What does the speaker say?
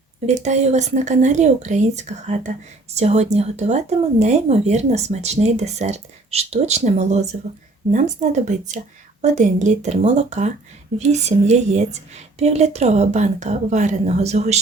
Вітаю вас на каналі Українська хата. Сьогодні готуватиму неймовірно смачний десерт – штучне молозиво. Нам знадобиться 1 літр молока, 8 яєць, півлітрова банка вареного.